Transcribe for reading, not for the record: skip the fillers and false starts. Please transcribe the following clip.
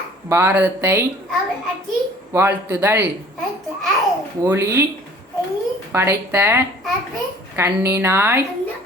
பாரதத்தை வாழ்த்துதல். ஒளி படைத்த கண்ணினாய்.